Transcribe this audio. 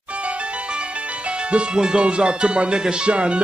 This one goes out to my nigga Sean.